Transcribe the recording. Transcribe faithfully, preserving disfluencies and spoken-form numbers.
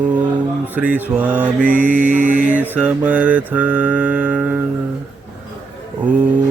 Shri Swami Samarth. Om.